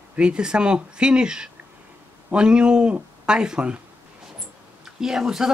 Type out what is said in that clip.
Vidite samo finish on new iPhone. I evo sada.